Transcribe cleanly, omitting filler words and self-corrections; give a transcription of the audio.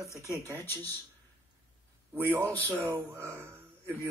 They can't catch us. We also, if you